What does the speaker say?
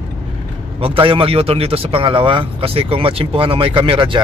Huwag tayo mag-U-turn dito sa pangalawa kasi kung matsimpuhan na may kamera dyan.